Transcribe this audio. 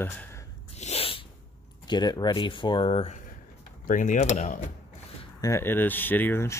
Get it ready for bringing the oven out. Yeah, it is shittier than